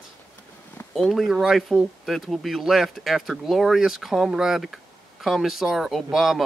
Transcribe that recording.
Only rifle that will be left after glorious Comrade Commissar Obama.